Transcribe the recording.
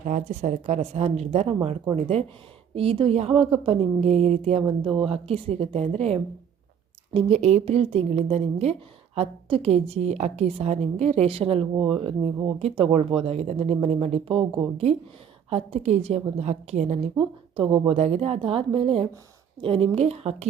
ರಾಜ್ಯ ಸರ್ಕಾರ ಸಹ ನಿರ್ಧಾರ ಮಾಡಿಕೊಂಡಿದೆ. ಇದು ಯಾವಾಗಪ್ಪ ನಿಮಗೆ ಈ ರೀತಿಯ ಒಂದು ಅಕ್ಕಿ ಸಿಗುತ್ತೆ ಅಂದರೆ, ನಿಮಗೆ ಏಪ್ರಿಲ್ ತಿಂಗಳಿಂದ ನಿಮಗೆ 10 ಕೆಜಿ ಅಕ್ಕಿ ಸಹ ನಿಮಗೆ ರೇಷನಲ್ಲಿ ನೀವು ಹೋಗಿ ತೊಗೊಳ್ಬೋದಾಗಿದೆ. ಅಂದರೆ ನಿಮ್ಮ ನಿಮ್ಮ ಡಿಪೋಗೆ ಹೋಗಿ 10 ಕೆಜಿಯ ಒಂದು ಅಕ್ಕಿಯನ್ನು ನೀವು ತೊಗೋಬೋದಾಗಿದೆ. ಅದಾದಮೇಲೆ ನಿಮಗೆ ಅಕ್ಕಿ.